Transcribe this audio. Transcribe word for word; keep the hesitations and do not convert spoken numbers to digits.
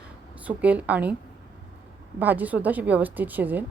सुकेल आणि भाजीसुद्धा व्यवस्थित शिजेल.